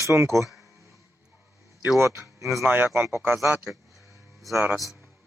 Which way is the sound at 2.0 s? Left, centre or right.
Right.